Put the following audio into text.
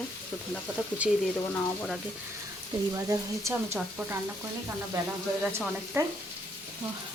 তো ধনে পাতা কুচিয়ে দিয়ে দেবো নামাবার আগে। তো এই বাজার হয়েছে, আমি চটপট রান্না করে নিই, কারণ বেলা হয়ে গেছে অনেকটাই। তো।